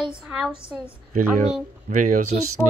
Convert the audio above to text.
Houses. Videos of